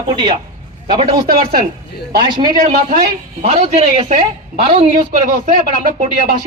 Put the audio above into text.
পটিয়া। ব্যাপারটা বুঝতে পারছেন? 22 মিনিটের মাথায় ভারত জেনে গেছে, ভারত নিউজ করে ফেলছে, বাট আমরা পটিয়াবাসী।